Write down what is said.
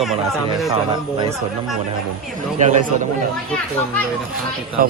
ก็มาลาสิเข้าละไลฟ์สดน้ำมูลนะครับผมอยากไลฟ์สดน้ำมูล ทุกคนเลยนะคะติดตาม